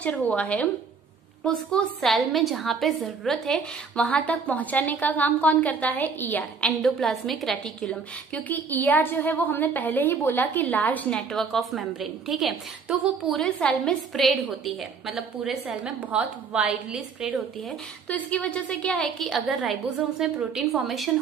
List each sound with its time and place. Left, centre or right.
0.0 s a woman's voice: left
2.0 s a woman's voice: centre
3.9 s a woman's voice: centre
6.8 s a woman's voice: centre
7.6 s a woman's voice: centre
8.6 s a woman's voice: left
11.1 s a woman's voice: centre
11.3 s a woman's voice: centre
13.6 s a woman's voice: centre
15.8 s a woman's voice: centre
18.0 s a woman's voice: left; by 19.4 s centre
20.2 s a woman's voice: centre